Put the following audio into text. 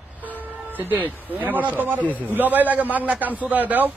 সিদ্দিক, তোমার দুলাভাই লাগে মাগনা কাম চোদায় দাও।